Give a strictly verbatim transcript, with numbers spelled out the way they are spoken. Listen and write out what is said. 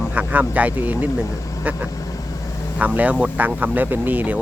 หักห้ามใจตัวเองนิดนึง ทำแล้วหมดตังค์ทำแล้วเป็นหนี้เนี่ย